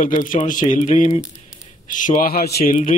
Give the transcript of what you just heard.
स्वाहा।